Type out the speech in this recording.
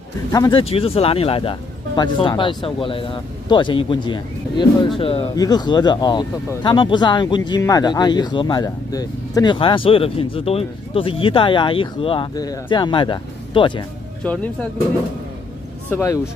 他们这橘子是哪里来的？巴基斯坦。从巴基斯坦过来的啊。多少钱一公斤？一盒是一个盒子哦。一盒盒。他们不是按公斤卖的，按一盒卖的。对。这里好像所有的品质都是一袋呀，一盒啊，对呀，这样卖的。多少钱？ 450。